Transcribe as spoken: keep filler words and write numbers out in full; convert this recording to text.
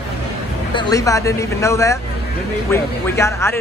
Bet Levi didn't even know that. We, we got, I didn't.